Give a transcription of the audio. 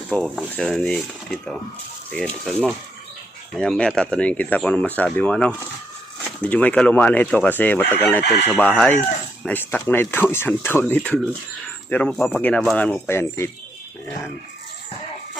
Po, buksan na ni Tito. Sige, buksan mo. Maya-maya tatanungin kita kung ano masabi mo, ano. Medyo may kalumaan na ito kasi matagal na ito sa bahay. Na-stuck na ito, isang taon ito. Pero mapapakinabangan mo pa yan, Kit. Ayan.